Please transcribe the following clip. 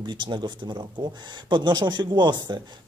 Publicznego w tym roku. Podnoszą się głosy.